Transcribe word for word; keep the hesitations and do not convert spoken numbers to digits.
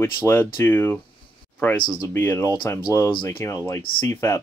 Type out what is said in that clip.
Which led to prices to be at all-time lows, and they came out with like C FAP.